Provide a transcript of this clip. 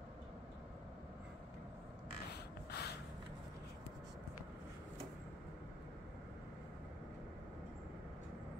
(no speech)